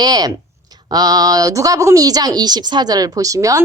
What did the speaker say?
누가복음 2장 24절을 보시면.